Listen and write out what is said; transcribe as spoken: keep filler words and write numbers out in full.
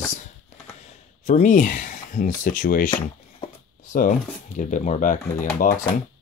For me in this situation. So, get a bit more back into the unboxing.